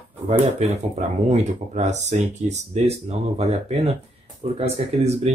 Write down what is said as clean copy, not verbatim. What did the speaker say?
Vale a pena comprar muito, comprar 100 kits desse? Não, não vale a pena, por causa que aqueles